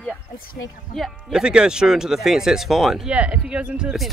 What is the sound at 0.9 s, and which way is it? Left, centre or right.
Speech, centre.